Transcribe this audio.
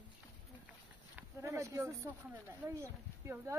برم. بیا. بیا.